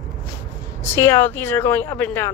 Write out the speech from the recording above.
See how these are going up and down.